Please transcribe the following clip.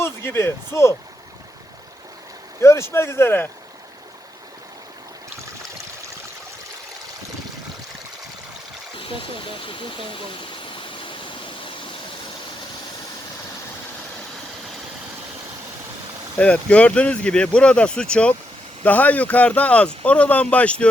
Buz gibi su. Görüşmek üzere. İstersen ben çekeyim, sen konuş. Evet, gördüğünüz gibi burada su çok. Daha yukarıda az. Oradan başlıyor.